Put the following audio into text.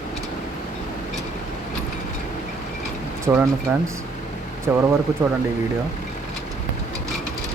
చూడండి ఫ్రెండ్స్, చివరి వరకు చూడండి ఈ వీడియో.